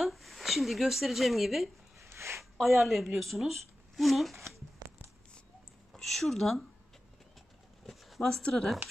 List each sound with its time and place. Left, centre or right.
0.0 s speech: centre
2.0 s a sound: right
2.5 s speech: centre
5.9 s speech: centre
7.8 s a sound: centre
8.4 s speech: left